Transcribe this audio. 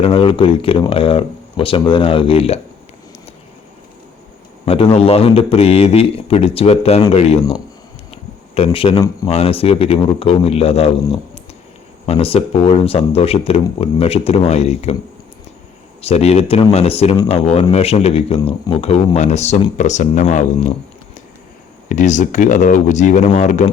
പ്രേരണകൾക്കൊരിക്കലും അയാൾ വശംവദനാകുകയില്ല. മറ്റൊന്ന്, അള്ളാഹുവിൻ്റെ പ്രീതി പിടിച്ചു പറ്റാനും കഴിയുന്നു. ടെൻഷനും മാനസിക പിരിമുറുക്കവും ഇല്ലാതാകുന്നു. മനസ്സെപ്പോഴും സന്തോഷത്തിലും ഉന്മേഷത്തിലുമായിരിക്കും. ശരീരത്തിനും മനസ്സിനും നവോന്മേഷം ലഭിക്കുന്നു. മുഖവും മനസ്സും പ്രസന്നമാകുന്നു. റിസ്ക് അഥവാ ഉപജീവനമാർഗം.